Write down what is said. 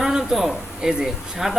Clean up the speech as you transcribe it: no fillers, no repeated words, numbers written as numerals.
সাধারণত এই যে।